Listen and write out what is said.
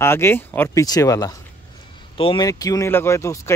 आगे और पीछे वाला। तो मैंने क्यों नहीं लगवाया, तो उसका।